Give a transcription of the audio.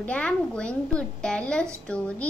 Today I am going to tell a story.